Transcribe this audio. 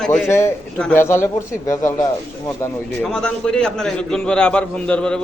কইছে একটু ভেজালে পড়ছি, ভেজালটা সমাধান হইলে। সমাধান করেই আপনারা কিছুক্ষণ পরে আবার ফোন দেওয়ার পরে।